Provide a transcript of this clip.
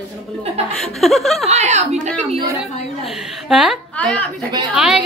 आया अभी तक नहीं हो रहा। हैं? आया अभी तक। आएगा।